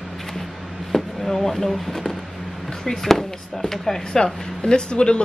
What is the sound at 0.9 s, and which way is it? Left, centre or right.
Speech, centre.